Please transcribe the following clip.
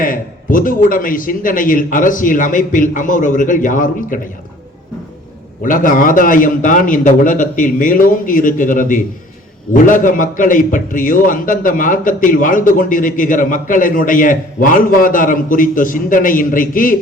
பொது உடைமை சிந்தனையில் அரசியல் அமைப்பில் அமர்பவர்கள் யாரும் கிடையாது. உலக ஆதாயம்தான் இந்த உலகத்தில் மேலோங்கி இருக்கிறது. உலக மக்களை பற்றியோ அந்தந்த மார்க்கத்தில் வாழ்ந்து கொண்டிருக்கிற மக்களினுடைய வாழ்வாதாரம் குறித்த சிந்தனை இன்றைக்கு.